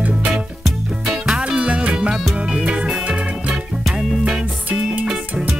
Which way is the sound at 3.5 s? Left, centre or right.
Centre.